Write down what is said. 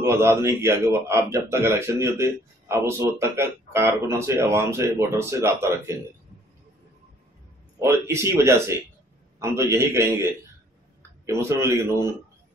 को आज़ाद नहीं किया कि आप जब तक इलेक्शन नहीं होते, आप उस वक्त तक कारकुनों से, अवाम से, वोटर से राब्ता रखेंगे। और इसी वजह से हम तो यही कहेंगे कि मुस्लिम लीग नून।